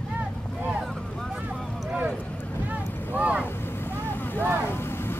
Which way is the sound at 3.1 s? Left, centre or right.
Centre.